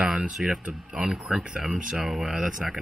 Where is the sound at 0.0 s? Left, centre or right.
Centre.